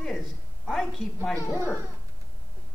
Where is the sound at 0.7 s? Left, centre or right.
Centre.